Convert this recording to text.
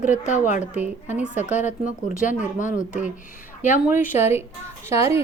एकाग्रता वाढते आणि सकारात्मक ऊर्जा निर्माण होते. यामुळे शारीरिक.